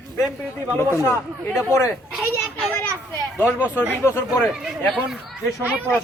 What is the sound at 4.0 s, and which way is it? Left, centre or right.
Speech, left.